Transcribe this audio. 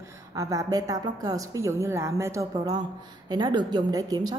và beta blockers, ví dụ như là metoprolol. Thì nó được dùng để kiểm soát.